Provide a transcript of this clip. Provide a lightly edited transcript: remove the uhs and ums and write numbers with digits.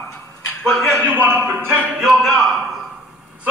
But yet you want to protect your God.